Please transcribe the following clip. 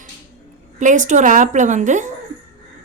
Play store ஆப்பில் வந்து.